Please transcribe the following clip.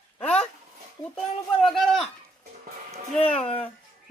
હા? ઉતરાયણ ઉપર વગાડવા. લે હવે.